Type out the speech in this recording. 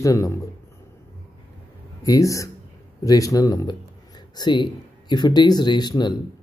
Number is rational number. See, if it is rational,